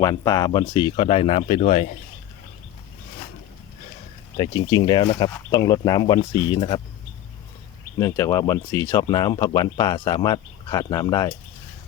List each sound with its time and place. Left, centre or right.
0.0 s speech: centre
4.4 s speech: centre
7.9 s speech: centre